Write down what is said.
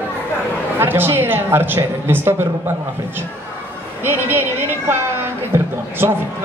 Arciere. Arciere, le sto per rubare una freccia. Vieni, vieni, vieni qua anche. Perdono, sono finito.